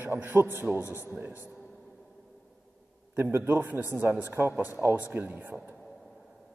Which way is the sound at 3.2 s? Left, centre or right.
Right.